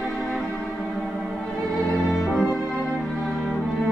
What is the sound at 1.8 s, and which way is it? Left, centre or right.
Music, centre.